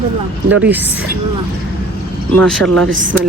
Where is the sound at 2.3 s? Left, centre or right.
Centre.